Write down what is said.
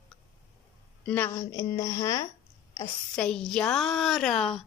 نعم، إنها السيارة.